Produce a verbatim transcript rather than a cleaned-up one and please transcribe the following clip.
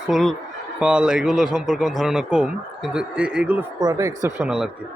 ফুল ফল এগুলো সম্পর্কে আমার ধারণা কম, কিন্তু এ- এগুলো পুরাটা এক্সেপশনাল আর কি।